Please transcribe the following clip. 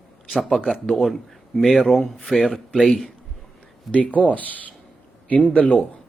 Sapagkat doon merong fair play. Because in the law,